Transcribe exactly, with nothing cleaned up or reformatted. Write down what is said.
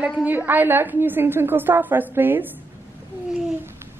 Can you, Isla, can you sing Twinkle Star for us, please?